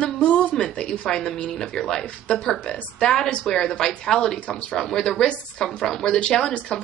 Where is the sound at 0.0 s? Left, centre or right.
Left.